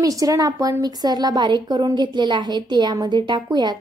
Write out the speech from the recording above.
मिश्रण आपण मिक्सरला बारीक करून घेतलेलं आहे ते यामध्ये टाकूयात.